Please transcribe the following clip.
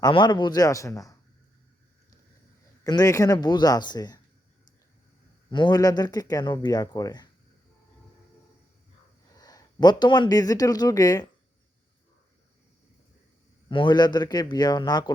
আমার বুঝে আসে না, কিন্তু এখানে বোঝা আছে মহিলাদেরকে কেন বিয়া করে। বর্তমান ডিজিটাল যুগে মহিলাদেরকে বিয়া না।